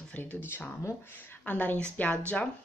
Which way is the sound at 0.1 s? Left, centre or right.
Left.